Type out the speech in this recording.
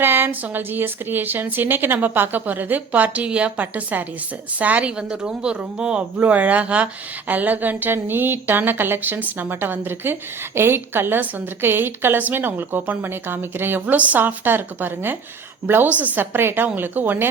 Friends, உங்கள் GS creations. இன்றைக்கி நம்ம பார்க்க போகிறது பார்ட்டிவியர் பட்டு சாரீஸ். சாரீ வந்து ரொம்ப ரொம்ப அவ்வளோ அழகாக, எலகண்ட்டாக, நீட்டான கலெக்ஷன்ஸ் நம்மகிட்ட வந்திருக்கு. 8 கலர்ஸ் வந்திருக்கு. 8 கலர்ஸுமே நான் உங்களுக்கு ஓப்பன் பண்ணி காமிக்கிறேன். எவ்வளோ சாஃப்டாக இருக்குது பாருங்கள். ப்ளவுஸ் செப்பரேட்டாக உங்களுக்கு 1.